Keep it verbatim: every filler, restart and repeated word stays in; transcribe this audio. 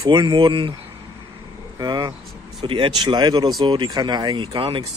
Empfohlen wurden. Ja, so die Edge Light oder so, die kann ja eigentlich gar nichts.